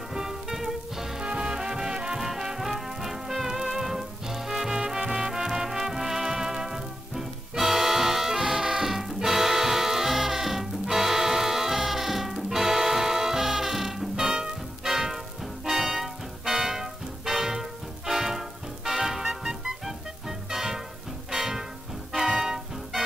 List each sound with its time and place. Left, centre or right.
0.1 s music: centre
1.2 s music: right